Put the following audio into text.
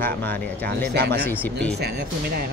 ระมาเนี่ยอาจารย์เล่นพระมา 40 ปี เงินแสนก็สู้ไม่ได้ครับ